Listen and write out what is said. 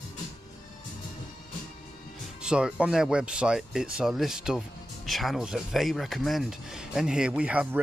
So on their website, it's a list of channels that they recommend, and here we have